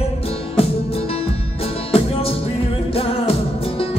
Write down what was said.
Bring your spirit down.